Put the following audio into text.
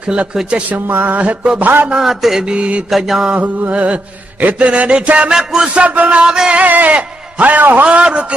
لک چشما هڪ ڀانا تي به ڪجان هو. اتنے ڏٺي ۾ ڪو سپنا وي هاء هور.